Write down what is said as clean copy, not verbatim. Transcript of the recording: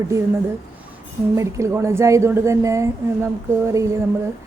ിരുന്നത്. Medical college ആയതുകൊണ്ട് തന്നെ നമുക്ക് അറിയില്ലേ, നമ്മൾ.